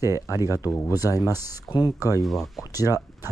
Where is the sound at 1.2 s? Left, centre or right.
Left.